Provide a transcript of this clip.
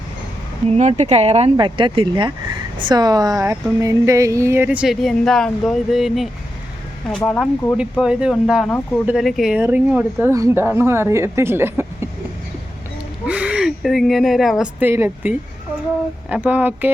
മുന്നോട്ട് കയറാൻ പറ്റത്തില്ല. സോ അപ്പം എന്റെ ഈ ഒരു ചെടി എന്താണെന്തോ, ഇതിന് വളം കൂടിപ്പോയത് കൊണ്ടാണോ കൂടുതൽ കെയറിങ് കൊടുത്തത് കൊണ്ടാണോ അറിയത്തില്ല, ഇതിങ്ങനെ ഒരു അവസ്ഥയിലെത്തി. അപ്പം ഓക്കെ.